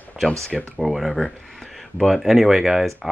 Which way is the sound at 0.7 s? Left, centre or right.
Centre.